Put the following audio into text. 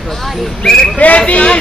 Devi.